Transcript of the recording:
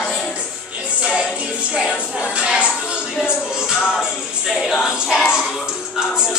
Instead, use transform math. Stay on task.